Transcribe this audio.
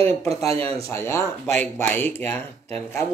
Pertanyaan saya baik-baik ya, dan kamu.